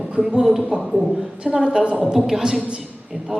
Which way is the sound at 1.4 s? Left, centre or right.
Right.